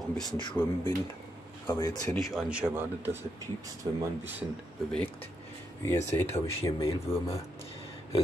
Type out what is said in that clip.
Ein bisschen schwimmen bin. Aber jetzt hätte ich eigentlich erwartet, dass er piepst, wenn man ein bisschen bewegt. Wie ihr seht, habe ich hier Mehlwürmer.